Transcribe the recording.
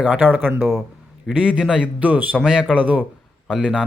ಆಟ ಆಡ್ಕೊಂಡು ಇಡೀ ದಿನ ಇದ್ದು ಸಮಯ ಕಳೆದು ಅಲ್ಲಿ ನಾನು.